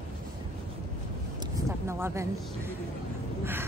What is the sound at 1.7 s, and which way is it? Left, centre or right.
Speech, centre.